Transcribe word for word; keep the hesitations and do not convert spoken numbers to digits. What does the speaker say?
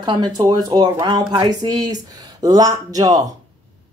Coming towards or around Pisces, lockjaw.